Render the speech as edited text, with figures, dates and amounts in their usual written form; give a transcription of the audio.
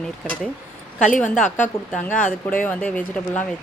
பண்ணியிருக்கிறது. களி வந்து அக்கா கொடுத்தாங்க. அது கூடவே வந்து வெஜிடபிள்லாம்.